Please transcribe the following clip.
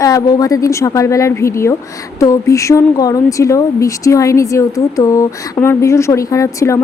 বৌভাতের দিন সকালবেলার ভিডিও। তো ভীষণ গরম ছিল, বৃষ্টি হয়নি যেহেতু, তো আমার ভীষণ শরীর খারাপ ছিল। আমার।